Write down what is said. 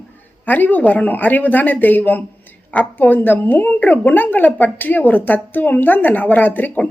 அறிவு வரணும். அறிவு தானே தெய்வம். அப்போ இந்த மூன்று குணங்களை பற்றிய ஒரு தத்துவம் தான் இந்த நவராத்திரி கொண்டு.